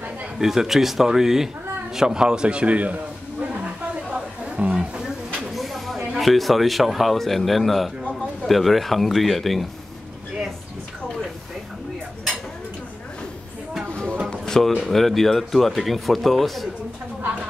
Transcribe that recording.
It's a three-story shop house actually. Three-story shop house, and then they're very hungry, I think. Yes, it's cold and very hungry outside. So the other two are taking photos.